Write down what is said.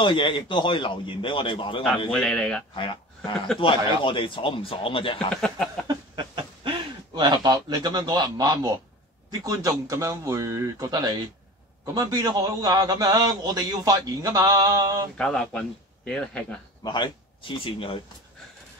嘅嘢，亦都可以留言俾我哋，話俾我但唔哋知。會理你㗎。係啦，啊，都係睇我哋爽唔爽嘅啫嚇。喂，阿伯，你咁樣講又唔啱喎，啲觀眾咁樣會覺得你咁樣邊都好㗎，咁樣我哋要發言㗎嘛。搞到阿棍幾興啊！咪係黐線嘅佢。